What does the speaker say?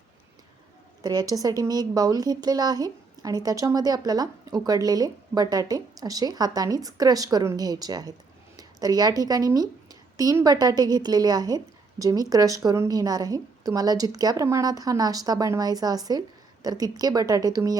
तर याच्यासाठी मी एक बाउल घेतलेला आहे आणि त्याच्यामध्ये आपल्याला उकडलेले बटाटे असे हातानेच क्रश करून घ्यायचे आहेत. तर या ठिकाणी मी 3 बटाटे घेतलेले आहेत जे मी क्रश करून घेणार आहे. तुम्हाला जितक्या प्रमाणात हा नाश्ता बनवायचा असेल तर तितके बटाटे तुम्ही